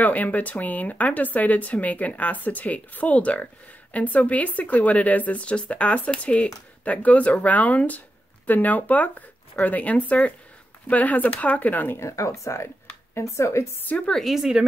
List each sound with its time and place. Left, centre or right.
0.0 s speech: left
12.0 s speech: left
13.9 s speech: left
14.3 s a woman's voice: centre